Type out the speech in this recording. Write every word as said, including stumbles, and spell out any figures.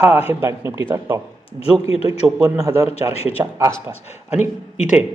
हा आहे bank निफ्टीचा top, जो की येतोय चोपन्न हजार चारशेच्या आसपास. आणि इथे.